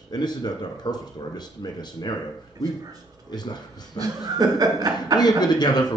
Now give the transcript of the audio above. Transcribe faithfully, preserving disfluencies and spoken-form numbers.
And this is not, not a personal story. I'm just making a scenario. We, it's not. It's not. We have been together for.